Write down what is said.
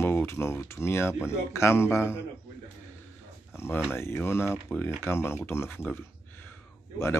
Ambavyo tunavyotumia hapa ni kamba ambayo naiona hapo. Ile kamba nakuta umefunga baada.